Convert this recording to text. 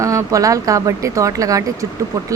పొలాలు కాబట్టి, తోటలు కాబట్టి చుట్టూ పుట్టలు.